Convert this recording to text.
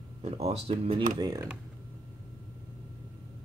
An Austin minivan.